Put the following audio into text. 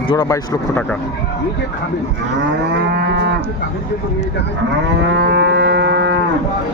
জোড়া 22 লক্ষ টাকা।